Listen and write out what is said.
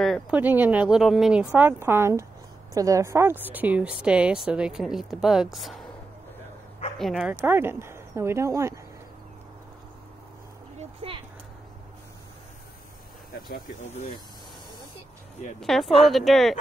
We're putting in a little mini frog pond for the frogs to stay so they can eat the bugs in our garden that we don't want. That bucket over there. Yeah, careful of the dirt.